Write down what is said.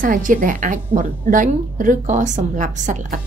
សារជាតិដែលអាចបណ្ដេញឬក៏សម្លាប់សត្វល្អិត។